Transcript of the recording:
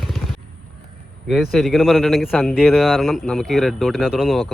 Guys, ശരിക്കും പറഞ്ഞിട്ടുണ്ടെങ്കിൽ സന്ധ്യ ചെയ്ത് കാരണം നമുക്ക് ഈ റെഡ് ഡോട്ടിനകത്തൂടെ നോക്കാൻ.